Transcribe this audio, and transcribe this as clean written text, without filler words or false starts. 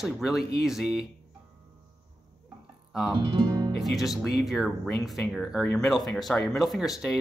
Really easy if you just leave your ring finger, or your middle finger, sorry, your middle finger stays.